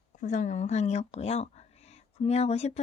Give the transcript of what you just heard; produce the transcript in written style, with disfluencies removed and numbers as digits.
구성 영상이었고요. 구매하고 싶으신